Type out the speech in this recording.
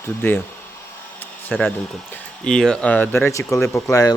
Туди, всерединку. І, до речі, коли поклеїли.